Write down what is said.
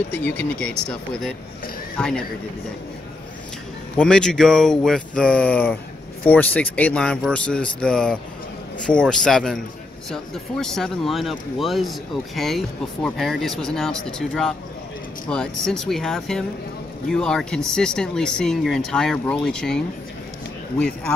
That you can negate stuff with it. I never did today. What made you go with the 4-6-8 line versus the 4-7? So the 4-7 lineup was okay before Paragus was announced, the 2-drop. But since we have him, you are consistently seeing your entire Broly chain without.